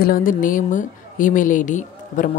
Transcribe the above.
இதில் வந்து name, email ID, அப்புறம்.